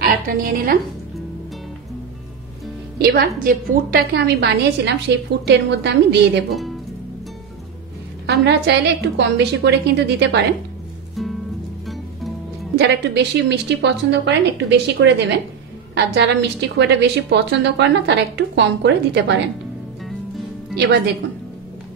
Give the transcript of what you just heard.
আর একটা নিয়ে নিলাম। এবার যে পুরটাকে আমি বানিয়েছিলাম সেই পুরটার মধ্যে আমি দিয়ে দেব। আপনারা চাইলে একটু কম বেশি করে কিন্তু দিতে পারেন। যারা একটু বেশি মিষ্টি পছন্দ করেন একটু বেশি করে দেবেন, আর যারা মিষ্টি খুব একটা বেশি পছন্দ করেন না তারা একটু কম করে দিতে পারেন। এবার দেখুন।